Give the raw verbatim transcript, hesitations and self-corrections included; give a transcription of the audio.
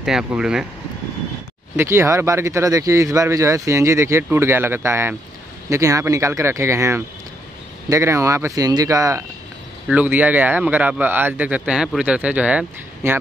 हैं आपको वीडियो में। देखिए हर बार की तरह देखिए इस बार भी जो है C N G देखिए टूट गया लगता है। देखिए यहाँ पे निकाल के रखे गए हैं, देख रहे हैं वहाँ पे C N G का लुक दिया गया है, मगर आप आज देख सकते हैं पूरी तरह से जो है यहाँ।